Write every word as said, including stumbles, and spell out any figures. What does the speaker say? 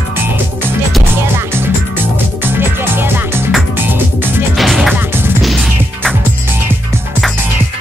Did you hear that? Did you hear that? Did you hear that?